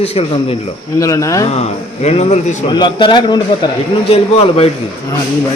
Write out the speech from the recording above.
తీసుకెళ్తాం దీంట్లో. ఇందులోనా? 200 తీసుకుంటాం. మళ్ళీ వస్తారా, అక్కడ ఉండిపోతారా? ఇటు నుంచి వెళ్ళిపోవాలి బయటికి.